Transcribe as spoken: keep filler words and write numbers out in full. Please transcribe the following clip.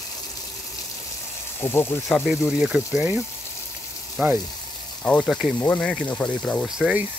Com um pouco de sabedoria que eu tenho. Tá aí. A outra queimou, né? Que nem eu falei pra vocês.